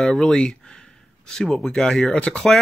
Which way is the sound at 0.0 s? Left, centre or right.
Centre.